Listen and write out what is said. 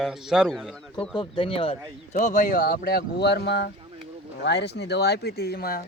સારું છે. ખૂબ ખૂબ ધન્યવાદ. જો ભાઈઓ, આપણે આ ગુવારમાં વાયરસની દવા આપી હતી, એમાં.